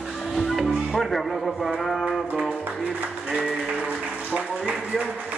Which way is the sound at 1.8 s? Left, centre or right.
Centre.